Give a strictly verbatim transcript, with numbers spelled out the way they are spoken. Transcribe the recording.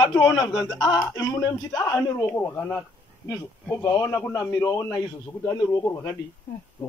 Atoona zvikanzi, a mune muchiti a ane ruoko rwakanaka, ndizvo. Obva aona kunamira, aona izvozvo kuti ane ruoko rwakadii.